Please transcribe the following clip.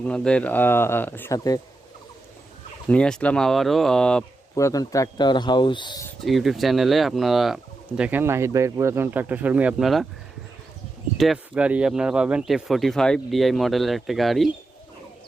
আপনাদের সাথে নিয়ে আসলাম আবারও পুরাতন ট্রাক্টর হাউস ইউটিউব চ্যানেলে। আপনারা দেখেন নাহিদ ভাইয়ের পুরাতন ট্রাক্টর শোরুমে আপনারা টেফ গাড়ি আপনারা পাবেন, টেফ 45 ডিআই মডেলের একটা গাড়ি।